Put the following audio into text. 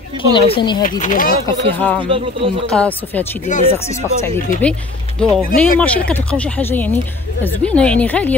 كاين عاوتاني هذه ديال هكا فيها المقاس وفيها هادشي ديال les accessoires تاع les bébés. 2 اورو. هنايا ال marché كتلقاو شي حاجة يعني زوينة، يعني غالية.